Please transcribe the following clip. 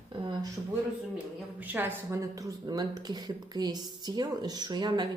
Щоб ви розуміли, я вибачаюся, у мене такий хиткий стіл, що я навіть.